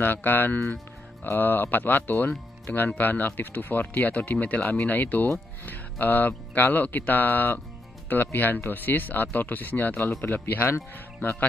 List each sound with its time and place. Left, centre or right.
0.0 s speech: left